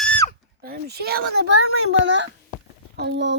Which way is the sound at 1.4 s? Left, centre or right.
Right.